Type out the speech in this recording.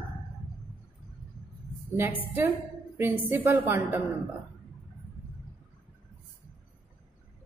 Next, principal quantum number.